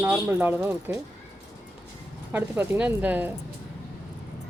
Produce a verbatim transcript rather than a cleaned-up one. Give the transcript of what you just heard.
Normal டாலரும் இருக்குது. அடுத்து பார்த்திங்கன்னா இந்த.